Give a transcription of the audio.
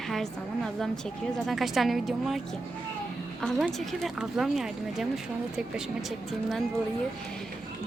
Her zaman ablam çekiyor. Zaten kaç tane videom var ki. Ablam çekiyor ve ablam yardım ediyor ama şu anda tek başıma çektiğimden dolayı.